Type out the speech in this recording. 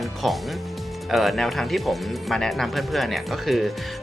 ของ แนวทางที่ผมมาแนะนำเพื่อนๆเนี่ยก็คือ